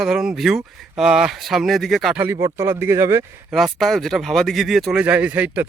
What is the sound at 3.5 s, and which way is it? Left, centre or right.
Speech, centre.